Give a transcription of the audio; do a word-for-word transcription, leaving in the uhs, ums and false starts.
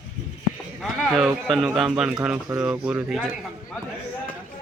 જો ઉપરનું કામ પણ ઘણું ખરું પૂરું થઈ ગયું.